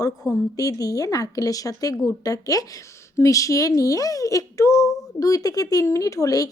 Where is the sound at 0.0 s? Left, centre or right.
Left.